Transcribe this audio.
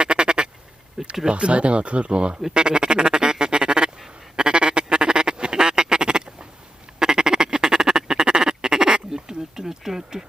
Öttür öttür. Baksaydın atılırdı ona. Öttür öttür öttür. Öttür öttür öttür öttür.